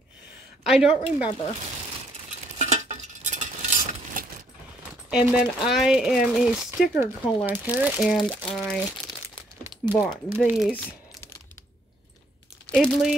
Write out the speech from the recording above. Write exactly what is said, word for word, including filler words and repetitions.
I don't remember. And then I am a sticker collector, and I bought these Idli.